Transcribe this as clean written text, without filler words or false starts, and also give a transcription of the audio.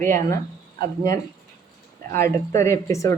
ആണ്. അത് ഞാൻ അടുത്തൊരു എപ്പിസോഡ്.